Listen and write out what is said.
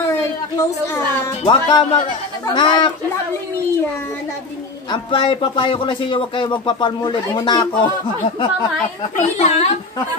Close up. Huwag ka mag... Nak! Lovely Mia. Lovely Mia. Ang papayo ko lang sa inyo, huwag kayo magpapalmolive muna ako. Pamain. Free lang.